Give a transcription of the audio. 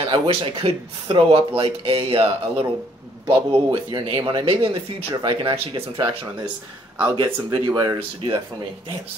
And I wish I could throw up like a little bubble with your name on it. Maybe in the future, if I can actually get some traction on this, I'll get some video editors to do that for me. Damn,